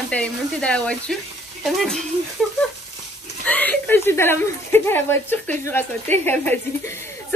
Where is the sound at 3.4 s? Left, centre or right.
Centre.